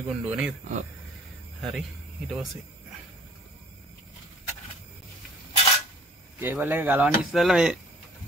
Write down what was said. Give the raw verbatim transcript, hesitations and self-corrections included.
ගොණ්ඩුව නේද? ඔව්. හරි. ඊට පස්සේ කේබල් එක ගලවන්න ඉස්සෙල්ලා මේ.